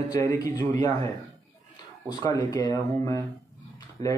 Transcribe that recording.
चेहरे की झुर्रियाँ है उसका लेके आया हूँ मैं।